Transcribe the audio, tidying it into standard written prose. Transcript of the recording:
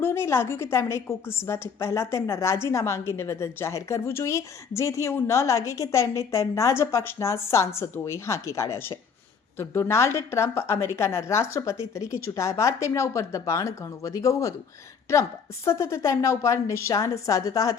ટ્રુડોને લાગ્યું કે તેમણે કોકસ બેઠક પહેલા તેમના રાજીનામા અંગે નિવેદન જાહેર કરવું જોઈએ, જેથી એવું ન લાગે કે તેમને તેમના જ પક્ષના સાંસદોએ હાંકી કાઢ્યા છે. તો ડોનાલ્ડ ટ્રમ્પ અમેરિકાના રાષ્ટ્રપતિ તરીકે ચૂંટાયા બાદ તેમના ઉપર દબાણ ઘણું વધી ગયું હતું. ટ્રમ્પ સતત તેમના ઉપર નિશાન સાધતા હતા.